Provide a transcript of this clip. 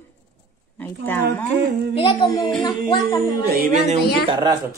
Ahí estamos. Mira como unas cuantas me va Ahí viene un guitarrazo.